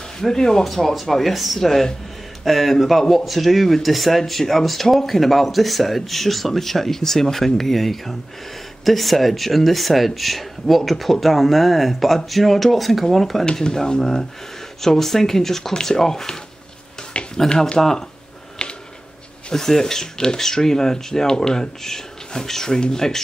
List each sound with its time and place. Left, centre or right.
0.2 s speech: centre
0.7 s speech: centre
13.5 s speech: centre
17.1 s a sound: left
17.5 s speech: left
17.7 s speech: centre
18.6 s a sound: left
19.5 s speech: centre